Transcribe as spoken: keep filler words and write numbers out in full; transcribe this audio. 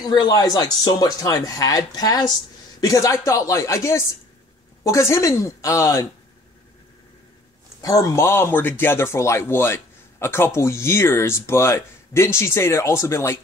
Realize like so much time had passed, because I thought like, I guess, well, because him and uh, her mom were together for like what, a couple years, but didn't she say that also been like